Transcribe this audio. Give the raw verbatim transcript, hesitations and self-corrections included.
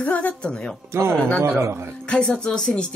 側だったのよ。わかる？なんだろう。わかるわかる。改札を背にして。